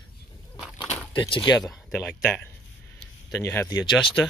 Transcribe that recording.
They're together. They're like that. Then you have the adjuster.